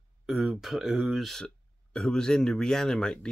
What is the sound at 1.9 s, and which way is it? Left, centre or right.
Speech, centre.